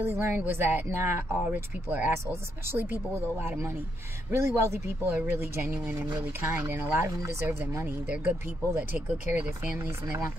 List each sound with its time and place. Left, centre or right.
0.0 s speech: right
4.3 s speech: right
8.1 s speech: right
9.8 s speech: right